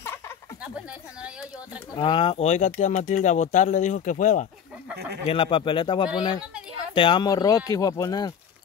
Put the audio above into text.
Ah, pues no, esa no era yo, yo otra cosa. Ah, oiga, tía Matilde, a votar le dijo que fue, va. Y en la papeleta fue a poner, te amo, Rocky, fue a poner.